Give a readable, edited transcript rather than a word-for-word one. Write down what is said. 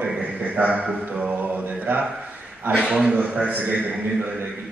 Que es el que está justo detrás. Al fondo está Ezequiel, que es un miembro del equipo.